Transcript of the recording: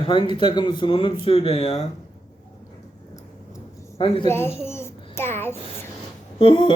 Hangi takımlısın onu bir söyle ya. Hangi takım? Beşiktaş.